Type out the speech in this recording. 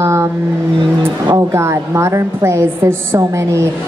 Oh God, modern plays, there's so many.